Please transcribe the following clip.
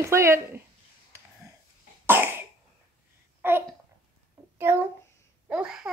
Play it. I don't know.